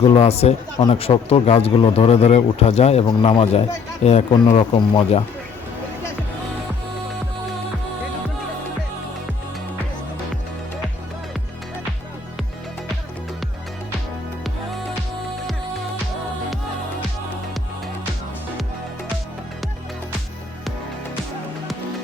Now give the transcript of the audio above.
গুলো আছে অনেক শক্ত, গাছগুলো ধরে ধরে উঠা যায় এবং নামা যায়, এ এক অন্যরকম মজা।